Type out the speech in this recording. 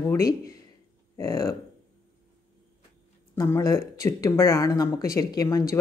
കൂടി നമ്മൾ ചുറ്റുമ്പോഴാണ് നമുക്ക് ശരിക്കും 5.